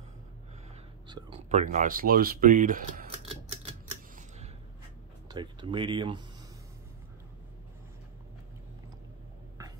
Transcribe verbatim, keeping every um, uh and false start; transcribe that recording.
So pretty nice low speed. Take it to medium.